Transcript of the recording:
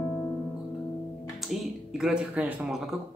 Вот. И играть их, конечно, можно как